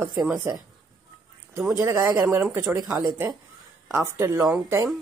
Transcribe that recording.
Famous है। तो मुझे लगा गरम गरम कचौड़ी खा लेते हैं after long time.